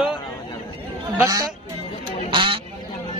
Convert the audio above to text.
बट्टा।